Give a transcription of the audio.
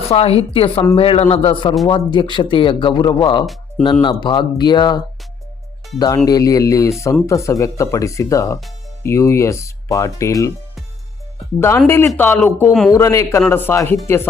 ಸಾಹಿತ್ಯ ಸಮ್ಮೇಳನದ ಸರ್ವಾಧ್ಯಕ್ಷತೆಯ ಗೌರವ ನನ್ನ ಭಾಗ್ಯ. ದಾಂಡೇಲಿಯಲ್ಲಿ ಸಂತಸ ವ್ಯಕ್ತಪಡಿಸಿದ US Patil. Dandeli taluk ಮೂರನೇ ಕನ್ನಡ ಸಾಹಿತ್ಯ.